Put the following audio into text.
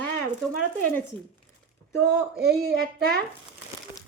হ্যাঁ, তোমারও তো এনেছি। তো এই একটা।